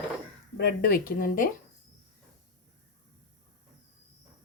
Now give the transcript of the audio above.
Bread വെക്കുന്നുണ്ട്.